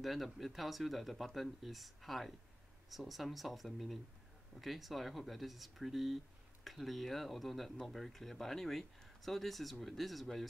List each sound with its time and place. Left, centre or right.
0.0 s speech: centre